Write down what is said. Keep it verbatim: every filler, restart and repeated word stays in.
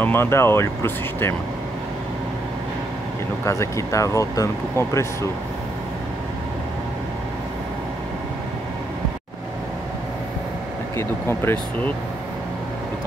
Manda óleo pro sistema. E no caso aqui tá voltando pro compressor. Aqui do compressor, do